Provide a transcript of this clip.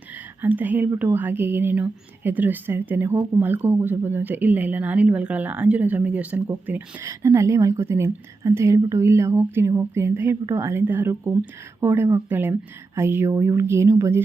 ಅಂತ ಹೇಳಿಬಿಟ್ಟು ಹಾಗೆ ಏನೇನೋ ಹೆದರಿಸ್ತಾ ಇರ್ತಾನೆ. ಹೋಗು ಮಲ್ಕೋ ಹೋಗು ಸ್ವಲ್ಪ ಅಂತ. ಇಲ್ಲ ಇಲ್ಲ, ನಾನಿಲ್ಲಿ ಮಲ್ಕೊಳ್ಳಲ್ಲ, ಆಂಜನೇಯ ಸ್ವಾಮಿ ದೇವಸ್ಥಾನಕ್ಕೆ ಹೋಗ್ತೀನಿ, ನಾನು ಅಲ್ಲೇ ಮಲ್ಕೋತೀನಿ ಅಂತ ಹೇಳ್ಬಿಟ್ಟು, ಇಲ್ಲ ಹೋಗ್ತೀನಿ ಹೋಗ್ತೀನಿ ಅಂತ ಹೇಳ್ಬಿಟ್ಟು ಅಲ್ಲಿಂದ ಹರಕು ಓಡೇ ಹೋಗ್ತಾಳೆ. ಅಯ್ಯೋ, ಇವ್ಳಿಗೇನೋ ಬಂದಿದೆ.